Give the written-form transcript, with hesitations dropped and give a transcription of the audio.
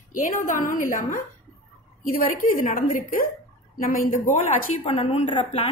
ஏனோ தானோன்னு இல்லாமல் இது வரைக்கும் இது நடந்திருக்கு, நம்ம இந்த கோல் அச்சீவ் பண்ணணுன்ற பிளான்.